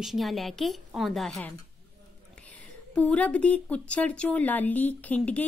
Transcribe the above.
خوشیاں لے کے آؤندا ہے۔ پورب دی کچھڑ چوں لالی کھنڈ گئی۔